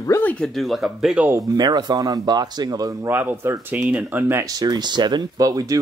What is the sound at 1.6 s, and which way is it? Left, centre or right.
Speech, right.